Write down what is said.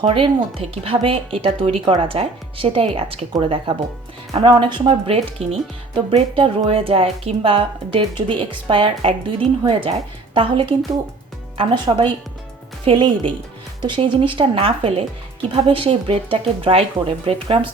ঘরের মধ্যে কিভাবে এটা তৈরি করা যায় সেটাই আজকে করে দেখাবো। আমরা অনেক সময় ব্রেড কিনি, তো ব্রেডটা রয়ে যায় কিংবা ডেট যদি এক্সপায়ার 1-2 দিন হয়ে যায় তাহলে কিন্তু আমরা সবাই ফেলেই দেই। তো সেই জিনিসটা না ফেলে কিভাবে সেই ব্রেডটাকে ড্রাই করে ব্রেড ক্রামস।